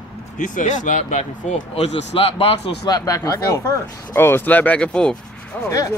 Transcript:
He said slap back and forth. Or is it slap box or slap back and forth? I go first. Oh, slap back and forth. Oh, yeah.